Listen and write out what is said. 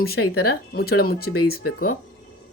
ನಿಮಿಷ ಈ ಥರ ಮುಚ್ಚಳ ಮುಚ್ಚಿ ಬೇಯಿಸಬೇಕು.